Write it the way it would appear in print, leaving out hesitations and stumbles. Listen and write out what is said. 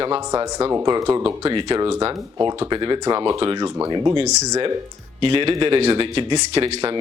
Hastanesi'nden operatör doktor İlker Özden, ortopedi ve travmatoloji uzmanıyım. Bugün size ileri derecedeki diz kireçlenmesi